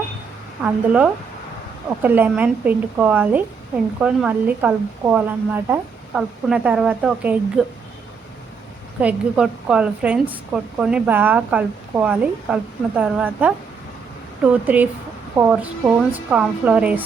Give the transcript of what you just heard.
అందులో ఒక లెమన్ పిండుకోవాలి. పిండుకొని మళ్ళీ కలుపుకోవాలన్నమాట. కలుపుకున్న తర్వాత ఒక ఎగ్ కొట్టుకోవాలి ఫ్రెండ్స్. కొట్టుకొని బాగా కలుపుకోవాలి. కలుపుకున్న తర్వాత 2, 3, 4 స్పూన్స్ కార్న్ఫ్లోర్.